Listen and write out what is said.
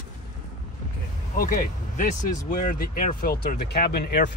Okay, this is where the air filter, the cabin air